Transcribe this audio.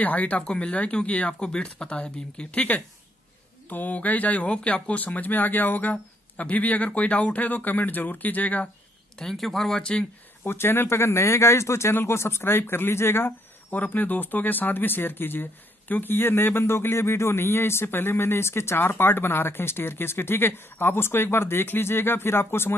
Height आपको मिल जाए, क्योंकि ये आपको विड्थ पता है बीम की, ठीक है। तो guys I hope कि आपको समझ में आ गया होगा। अभी भी अगर कोई डाउट है तो कमेंट जरूर कीजिएगा। Thank you for watching. और चैनल पर अगर नए गाइज तो चैनल को सब्सक्राइब कर लीजिएगा और अपने दोस्तों के साथ भी शेयर कीजिए, क्योंकि ये नए बंदों के लिए वीडियो नहीं है। इससे पहले मैंने इसके 4 पार्ट बना रखे हैं स्टेयरकेस के, ठीक है। आप उसको एक बार देख लीजिएगा, फिर आपको समझ।